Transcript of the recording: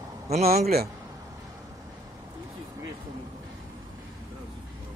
În Anglia.